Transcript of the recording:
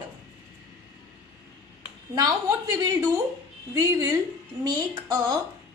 Now what we will do, we will make a